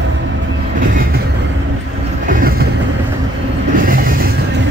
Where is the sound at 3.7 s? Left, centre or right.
Right.